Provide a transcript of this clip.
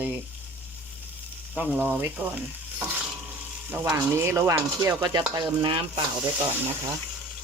ต้องรอไว้ก่อน ระหว่างนี้ระหว่างเคี่ยวก็จะเติมน้ำเปล่าไปก่อนนะคะ